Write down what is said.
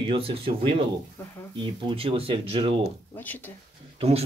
Його це все вимило і вийшло як джерело. Бачите? Тому що.